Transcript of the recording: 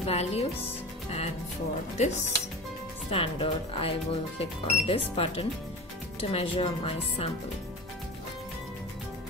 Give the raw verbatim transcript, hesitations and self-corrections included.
Values, and for this standard I will click on this button to measure my sample.